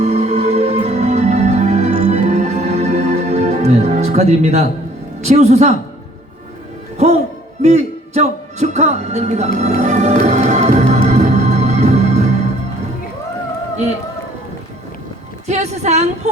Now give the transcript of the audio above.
네, 축하드립니다. 최우수상 홍미정 축하드립니다. 예. 최우수상.